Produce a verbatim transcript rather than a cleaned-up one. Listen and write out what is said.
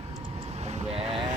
Mình ghé.